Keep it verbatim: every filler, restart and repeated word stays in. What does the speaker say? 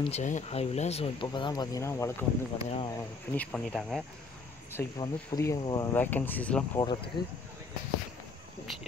ஆய்வில். ஸோ இப்போ தான் பார்த்தீங்கன்னா வழக்கு வந்து பார்த்தீங்கன்னா ஃபினிஷ் பண்ணிட்டாங்க. ஸோ இப்போ வந்து புதிய வேக்கன்சிஸ்லாம் போடுறதுக்கு.